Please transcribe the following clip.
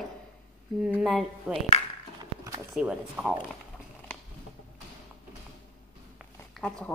Wait, let's see what it's called. That's a whole.